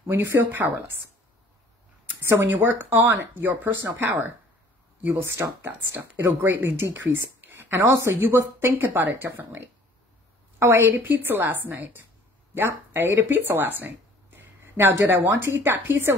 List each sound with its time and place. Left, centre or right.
0.1 s speech: right
2.2 s speech: right
5.4 s speech: right
7.9 s speech: right
10.6 s speech: right